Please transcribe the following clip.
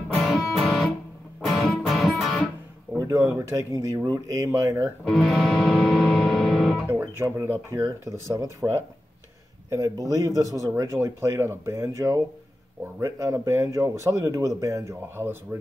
What we're doing is we're taking the root A minor and we're jumping it up here to the 7th fret. And I believe this was originally played on a banjo or written on a banjo. It was something to do with a banjo, how this